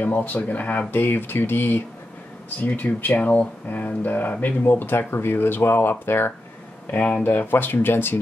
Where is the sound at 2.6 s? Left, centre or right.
Left.